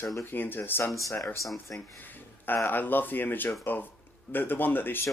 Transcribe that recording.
Or looking into a sunset or something. I love the image of the one that they show.